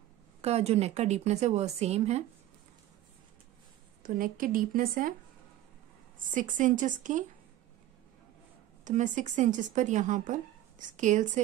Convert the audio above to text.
का जो नेक का डीपनेस है वह सेम है। तो नेक की डीपनेस है 6 इंचेस की, तो मैं 6 इंचेस पर यहाँ पर स्केल से।